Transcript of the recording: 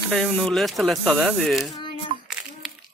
Time నువ్వు లేస్తే లేస్తుందా అది? అవును.